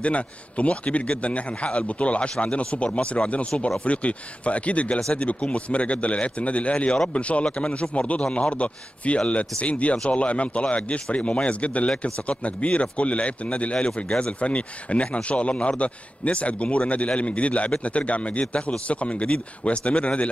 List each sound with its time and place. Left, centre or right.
0.0 s a man's voice: left